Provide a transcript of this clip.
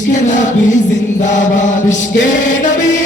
নবী জিন্দাবাদ, ইশকে নবী।